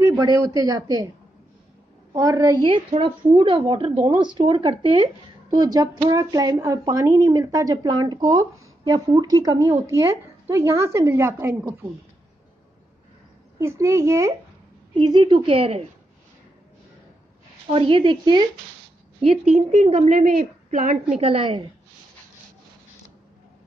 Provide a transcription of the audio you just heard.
भी बड़े होते जाते हैं। और ये थोड़ा फूड और वाटर दोनों स्टोर करते हैं, तो जब थोड़ा पानी नहीं मिलता जब प्लांट को या फूड की कमी होती है तो यहाँ से मिल जाता है इनको फूड, इसलिए ये easy to care है। और ये देखिए, ये तीन तीन गमले में प्लांट निकल आए हैं।